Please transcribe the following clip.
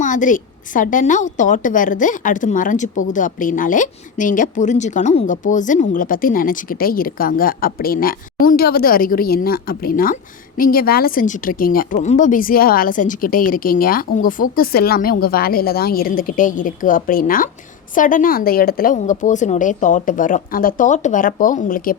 மாதிரி சடனாக தாட்டு வருது, அடுத்து மறைஞ்சு போகுது அப்படின்னாலே நீங்கள் புரிஞ்சுக்கணும், உங்கள் பர்சன் உங்களை பற்றி நினச்சிக்கிட்டே இருக்காங்க அப்படின்னு. மூன்றாவது அறிகுறி என்ன அப்படின்னா, நீங்கள் வேலை செஞ்சுட்ருக்கீங்க, ரொம்ப பிஸியாக வேலை செஞ்சுக்கிட்டே இருக்கீங்க, உங்கள் ஃபோக்கஸ் எல்லாமே உங்கள் வேலையில் தான் இருந்துக்கிட்டே இருக்குது அப்படின்னா சடனாக அந்த இடத்துல உங்கள் பர்சனுடைய தாட்டு வரும். அந்த தாட் வரப்போ உங்களுக்கு